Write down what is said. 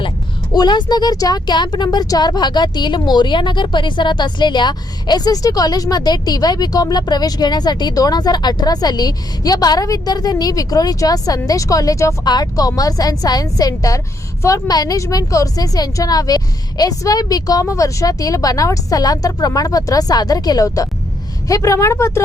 उल्हासनगरच्या camp number 4 भागातील मोरियानगर परिसरात असलेल्या SST कॉलेजमध्ये TY बीकॉमला प्रवेश घेण्यासाठी 2018 साली या 12 विद्यार्थ्यांनी विक्रोळीच्या संदेश College of Art, Commerce and Science Centre for Management Courses यांच्या नावे SY BCom वर्षातील बनावट स्थलांतर प्रमाणपत्र सादर केलं होतं. हे प्रमाणपत्र.